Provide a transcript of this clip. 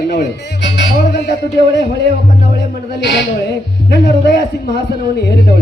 ಕಣ್ಣವಳೆ, ಅವಳದಂತ ತುಟಿಯವಳೆ, ಹೊಳೆಯುವ ಕಣ್ಣವಳೆ, ಮನದಲ್ಲಿ ಬಂದವಳೆ, ನನ್ನ ಹೃದಯ ಸಿಂಹಾಸನವನ್ನು ಏರಿದವಳೆ.